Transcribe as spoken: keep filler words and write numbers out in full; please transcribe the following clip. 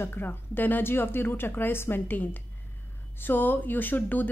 Chakra. The energy of the root chakra is maintained. So you should do this.